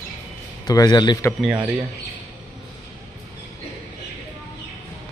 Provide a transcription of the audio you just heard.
तो गाइस यार लिफ्ट अपनी आ रही है।